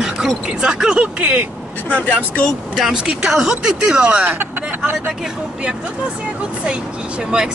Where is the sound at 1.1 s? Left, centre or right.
Right.